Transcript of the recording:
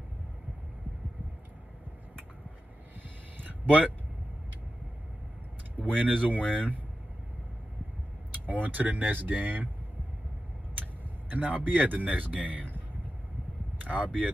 But win is a win. On to the next game. And I'll be at the next game. I'll be at